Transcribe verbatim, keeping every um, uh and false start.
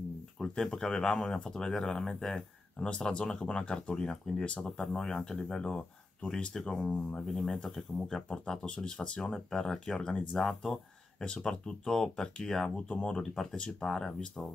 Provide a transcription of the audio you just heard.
Col tempo che avevamo abbiamo fatto vedere veramente la nostra zona come una cartolina, quindi è stato per noi anche a livello turistico un avvenimento che comunque ha portato soddisfazione per chi ha organizzato e soprattutto per chi ha avuto modo di partecipare, ha visto.